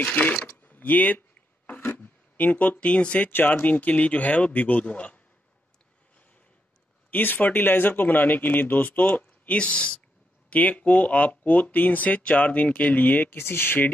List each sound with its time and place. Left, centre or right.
0.0 s speech: left
7.1 s speech: left